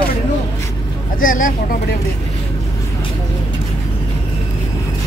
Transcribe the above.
अजय ले फोटो बढ़िया बढ़िया।